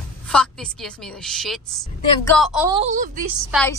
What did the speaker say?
Fuck, this gives me the shits. They've got all of this space.